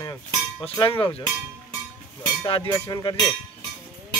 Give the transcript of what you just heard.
असलामी भाउज तो आदिवासी मन कर जे।